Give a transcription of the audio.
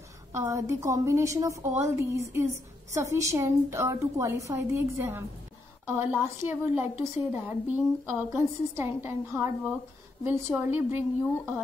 The combination of all these is sufficient to qualify the exam. Lastly, I would like to say that being consistent and hard work will surely bring you